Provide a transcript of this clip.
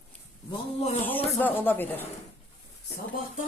Vallahi hala Şurada olabilir. Sabahtan.